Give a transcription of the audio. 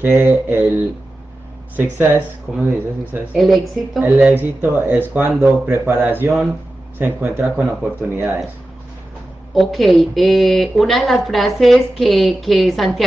Que el success, ¿cómo se dice success? El éxito. El éxito es cuando preparación se encuentra con oportunidades. Ok, una de las frases que Santiago